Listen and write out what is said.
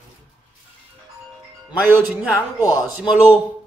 Mayer chính hãng của Shimano.